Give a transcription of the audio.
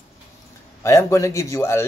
I am going to give you a